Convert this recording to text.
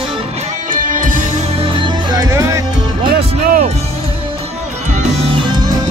Should I do it? Let us know.